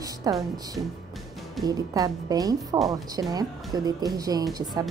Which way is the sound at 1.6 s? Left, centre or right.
Centre.